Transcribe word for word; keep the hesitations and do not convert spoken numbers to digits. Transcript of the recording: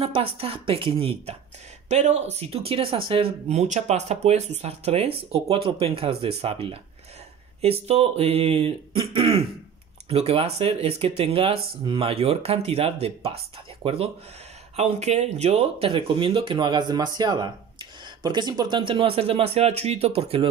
Pasta pequeñita. Pero si tú quieres hacer mucha pasta, puedes usar tres o cuatro pencas de sábila. Esto eh, lo que va a hacer es que tengas mayor cantidad de pasta, ¿de acuerdo? Aunque yo te recomiendo que no hagas demasiada. Porque es importante no hacer demasiada, Chuyito, porque luego